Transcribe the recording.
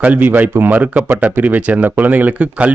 கல்வி வாய்ப்பு மறுக்கப்பட்ட பிரிவைச் சேர்ந்த குழந்தைகளுக்கு கல்வி.